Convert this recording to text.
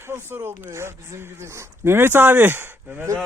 Sponsor olmuyor ya bizim gibi. Mehmet abi. Mehmet.